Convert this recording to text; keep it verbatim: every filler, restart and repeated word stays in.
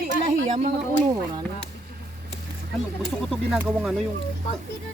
Lahiya, mga unuran. Ano, gusto ko to ginagawang ano yung.